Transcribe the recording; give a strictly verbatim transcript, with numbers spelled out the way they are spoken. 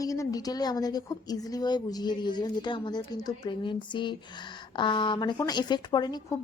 কিন্তু ডিটেলে আমাদেরকে খুব ইজিলিভাবে বুঝিয়ে দিয়েছিলেন, যেটা আমাদের কিন্তু প্রেগনেন্সি মানে কোনো এফেক্ট পড়েনি, খুব।